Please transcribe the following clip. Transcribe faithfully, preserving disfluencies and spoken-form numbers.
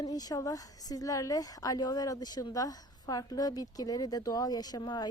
İnşallah sizlerle aloe vera dışında farklı bitkileri de doğal yaşama ait.